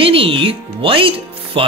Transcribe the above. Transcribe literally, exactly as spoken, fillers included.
Mini white